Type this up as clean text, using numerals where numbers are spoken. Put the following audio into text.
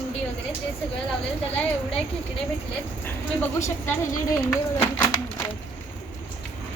वगैरे ते सगळं लावलेलं. त्याला एवढ्या खेकडे भेटलेत, तुम्ही बघू शकता. त्याचे ढेंगे बघा किती मोठे आहेत.